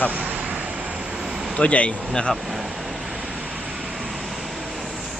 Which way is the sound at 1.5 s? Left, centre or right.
Left.